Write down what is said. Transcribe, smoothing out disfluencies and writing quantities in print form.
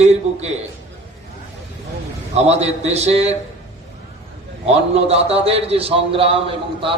বুকে আমাদের দেশের অন্নদাতাদের যে সংগ্রাম এবং তার।